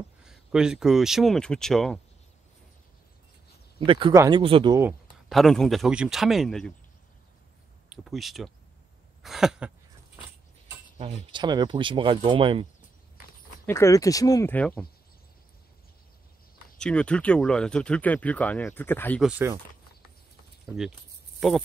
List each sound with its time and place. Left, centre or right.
0.2 s speech: centre
3.8 s speech: right
5.3 s speech: centre
7.9 s speech: centre
11.0 s speech: right
13.7 s speech: centre
16.7 s speech: centre
19.2 s speech: centre
20.6 s speech: centre